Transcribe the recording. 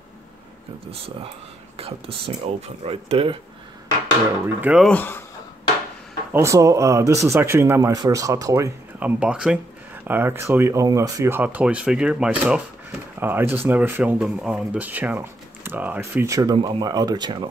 Got this, cut this thing open right there. There we go. Also, this is actually not my first Hot Toy unboxing. I actually own a few Hot Toys figure myself. I just never filmed them on this channel. I featured them on my other channel.